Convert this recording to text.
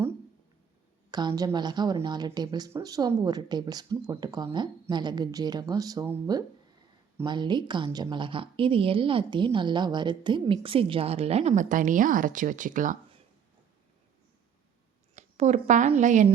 காஞ்ச மிளகா ஒரு 4 டேபிள் ஸ்பூன், சோம்பு 1 டேபிள் ஸ்பூன் போட்டுக்கோங்க. மிளகு, ஜீரகம், சோம்பு, மல்லி, காஞ்ச மிளகாய் இது எல்லாத்தையும் நல்லா வறுத்து மிக்சி ஜாரில் நம்ம தனியாக அரைச்சி வச்சுக்கலாம். இப்போ ஒரு பேனில் எண்ணெய்.